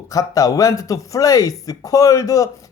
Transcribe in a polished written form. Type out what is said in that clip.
갔다. Went to place called.